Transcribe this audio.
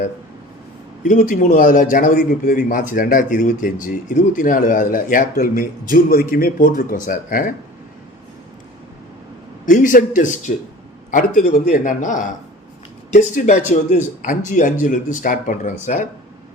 23 அதில் ஜனவரி, பிப்ரவரி, மார்ச் 2025, 24 அதில் ஏப்ரல், மே, ஜூன் வரைக்குமே போட்டிருக்கோம் sir. Revision test அடுத்தது வந்து என்னென்னா, டெஸ்ட் பேட்ச் வந்து 5/5லேருந்து ஸ்டார்ட் பண்ணுறோங்க சார்.